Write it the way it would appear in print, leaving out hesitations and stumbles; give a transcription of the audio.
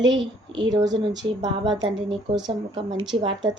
ఈ రోజు నుంచి బాబా తండ్రి నీ కోసం ఒక మంచి వార్త.